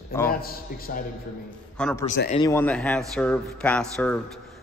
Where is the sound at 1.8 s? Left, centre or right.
Centre.